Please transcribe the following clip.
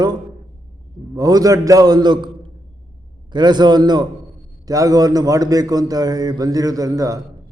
ಬಹುದೊಡ್ಡ ಒಂದು ಕೆಲಸವನ್ನು, ತ್ಯಾಗವನ್ನು ಮಾಡಬೇಕು ಅಂತ ಹೇಳಿ ಬಂದಿರುವುದರಿಂದ.